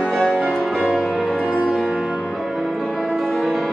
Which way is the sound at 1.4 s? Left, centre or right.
Right.